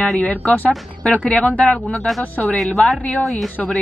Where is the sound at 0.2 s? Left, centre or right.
Left.